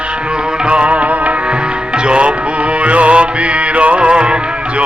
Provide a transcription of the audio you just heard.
নাম জপ অবিরাম।